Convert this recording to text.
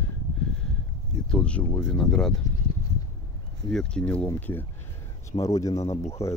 И тот живой виноград. Ветки не ломкие. Смородина набухает.